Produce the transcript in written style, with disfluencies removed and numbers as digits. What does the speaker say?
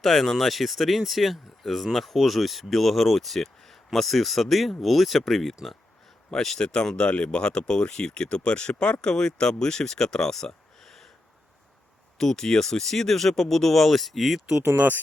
Вітаю на нашій сторінці. Знаходжусь в Білогородці, масив Сади, вулиця Привітна. Бачите, там далі багатоповерхівки, то перший парковий та Бишівська траса. Тут є сусіди, вже побудувались, і тут у нас